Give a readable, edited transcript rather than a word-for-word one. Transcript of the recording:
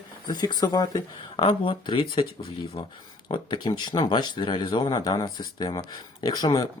Зафіксувати, або 30 вліво. От таким чином, бачите, реалізована дана система. Якщо ми